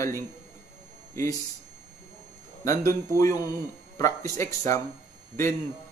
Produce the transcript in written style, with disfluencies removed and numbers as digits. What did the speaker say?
Link is nandun po yung practice exam, then.